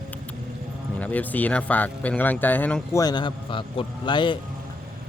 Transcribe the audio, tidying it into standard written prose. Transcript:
นี่นะ FC นะฝากเป็นกำลังใจให้น้องกล้วยนะครับ ฝากกดไลค์